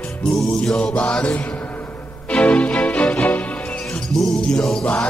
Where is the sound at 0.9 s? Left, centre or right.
Centre.